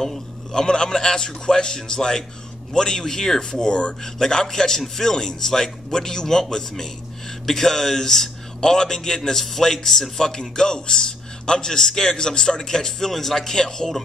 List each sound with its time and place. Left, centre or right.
0.5 s a man's voice: left
3.6 s speech: left
4.3 s a man's voice: left
7.4 s a man's voice: centre